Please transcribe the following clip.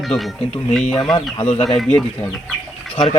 দেবো, কিন্তু মেয়ে আমার ভালো জায়গায় বিয়ে দিতে হবে। সরকার।